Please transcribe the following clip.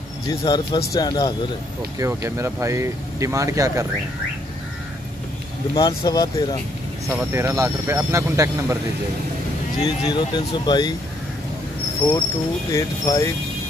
जी sir, first hand हाजिर है। Okay हो गया मेरा भाई। डिमांड क्या कर रहे हैं? डिमांड 13.25। 13.25 लाख रुपए। अपना कॉन्टैक्ट नंबर दीजिएगा। जी, 0322 4285।